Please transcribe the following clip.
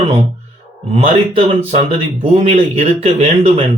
மரித்தவன் சந்ததி பூமியில இருக்க வேண்டும்.